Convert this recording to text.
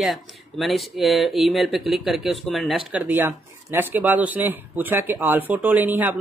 है। तो मैंने इस ईमेल पे क्लिक करके उसको मैंने नेक्स्ट कर दिया। नेक्स्ट के बाद उसने पूछा कि ऑल फोटो लेनी है आप।